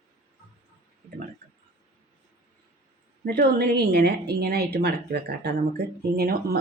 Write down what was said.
ഇത് മടക്കാം. എന്നിട്ട് ഒന്നില്ലെങ്കിൽ ഇങ്ങനെ ഇങ്ങനെ ആയിട്ട് മടക്കി വെക്കാം കേട്ടോ. നമുക്ക് ഇങ്ങനെ.